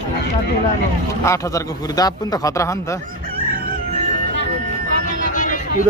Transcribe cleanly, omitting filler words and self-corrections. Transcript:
8000को खुकुरी दाब पनि त खतरा छ नि त।